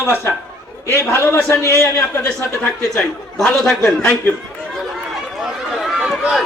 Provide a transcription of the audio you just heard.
ভালোবাসা, এই ভালোবাসা নিয়েই আমি আপনাদের সাথে থাকতে চাই। ভালো থাকবেন, thank you.